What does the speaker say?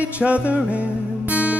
Each other in.